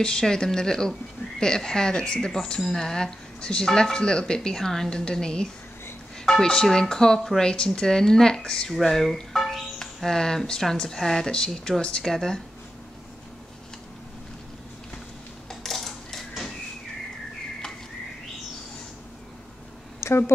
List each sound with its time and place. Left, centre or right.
0.0 s speech: centre
8.7 s speech: centre
15.6 s coin: centre
20.0 s a woman's voice: left